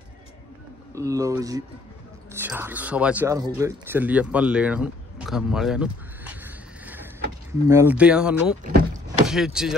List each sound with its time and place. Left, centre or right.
0.9 s speech: centre
8.6 s power windows: right
9.3 s speech: centre